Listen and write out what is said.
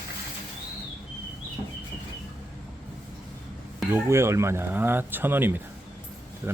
요구에 얼마냐? 1,000원입니다.